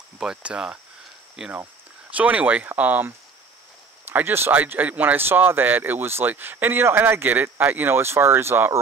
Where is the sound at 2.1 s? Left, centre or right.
Right.